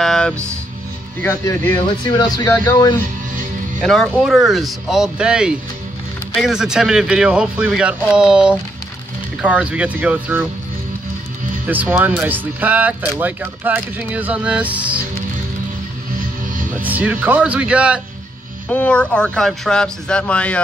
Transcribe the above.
You got the idea. Let's see what else we got going in our orders all day. Making this a 10-minute video. Hopefully we got all the cards we get to go through. This one nicely packed. I like how the packaging is on this. Let's see the cards we got. More archive traps. Is that my